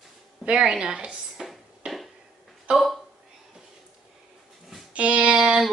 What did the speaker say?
Very nice. Oh, and